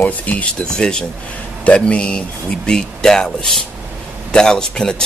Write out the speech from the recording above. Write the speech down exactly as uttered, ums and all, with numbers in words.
Northeast Division. That means we beat Dallas. Dallas Penitentiary.